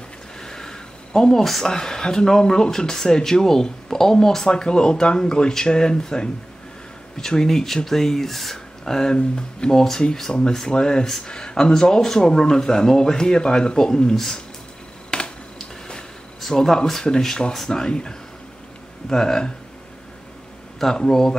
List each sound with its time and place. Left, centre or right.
0.4 s a sound: centre
1.4 s speech: centre
1.7 s speech: centre
15.0 s computer keyboard: left
16.5 s speech: centre
20.8 s speech: centre